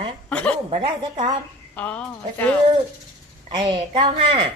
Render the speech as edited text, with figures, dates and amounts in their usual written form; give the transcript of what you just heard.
แต่ลูกบ่ได้สักกำ อ๋อ ไปซื้อไอ้ 95